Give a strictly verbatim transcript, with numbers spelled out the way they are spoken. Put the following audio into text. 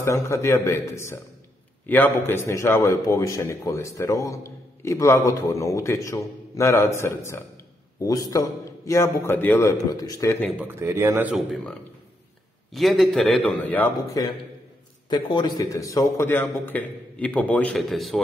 Nastanka dijabetesa. Jabuke snižavaju povišeni kolesterol i blagotvorno utječu na rad srca. Usto, jabuka djeluje protiv štetnih bakterija na zubima. Jedite redovno jabuke, te koristite sok od jabuke i poboljšajte svoj